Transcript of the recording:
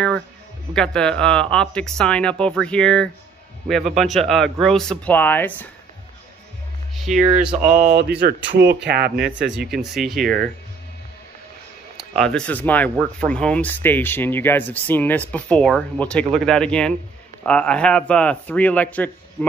We got the Optyx sign up over here. We have a bunch of grow supplies. Here's all, these are tool cabinets, as you can see here. This is my work from home station. You guys have seen this before. We'll take a look at that again. I have three electric